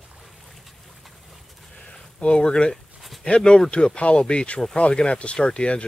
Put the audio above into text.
Although we're going to heading over to Apollo Beach, and we're probably going to have to start the engine.